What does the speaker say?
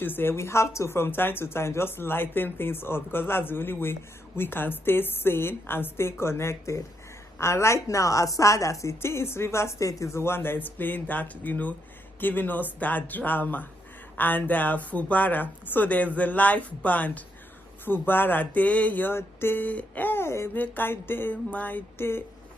Say we have to, from time to time, just lighten things up, because that's the only way we can stay sane and stay connected. And right now, as sad as it is, Rivers State is the one that is playing that, you know, giving us that drama. And Fubara, so there's the live band. Fubara, day your day, hey, make I day my day.